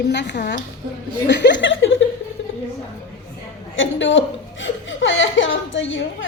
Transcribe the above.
นะคะ เอ็นดู พยายามจะยิ้มให้